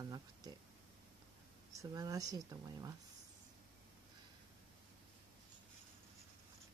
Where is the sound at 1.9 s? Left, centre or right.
Centre.